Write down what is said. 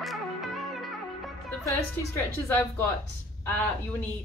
The first two stretches I've got, you will need